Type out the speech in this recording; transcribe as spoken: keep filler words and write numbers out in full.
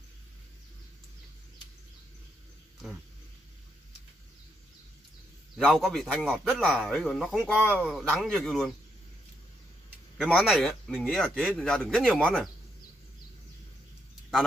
Ừ. Rau có vị thanh ngọt rất là ấy, nó không có đắng gì luôn. Cái món này ấy, mình nghĩ là chế ra được rất nhiều món này.